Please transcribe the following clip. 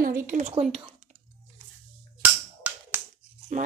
Ahorita los cuento.